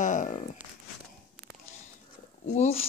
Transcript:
Wolf.